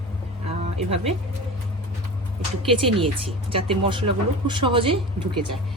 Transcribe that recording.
এভাবে একটু কেচে নিয়েছি যাতে মশলাগুলো খুব সহজে ঢুকে যায়।